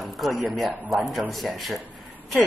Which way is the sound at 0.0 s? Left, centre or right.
Centre.